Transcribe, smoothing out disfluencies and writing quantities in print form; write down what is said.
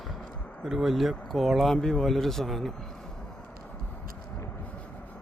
ഒരു വലിയ കോളാമ്പി പോലൊരു സാധനം.